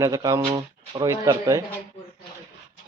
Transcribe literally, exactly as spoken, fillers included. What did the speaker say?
काम रोहित करतोय.